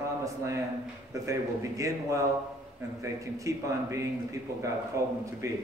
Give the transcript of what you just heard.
Promised Land, that they will begin well and that they can keep on being the people God called them to be.